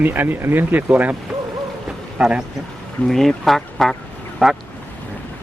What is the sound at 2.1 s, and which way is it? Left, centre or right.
Speech, centre.